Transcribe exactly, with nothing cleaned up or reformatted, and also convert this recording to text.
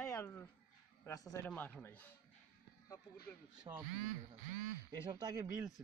আর রাস্তা সাইডে মাঠও নাই, সব পুকুর করে ফেলছে। সব পুকুর করে ফেলছে। এসব তো আগে বিল ছিল।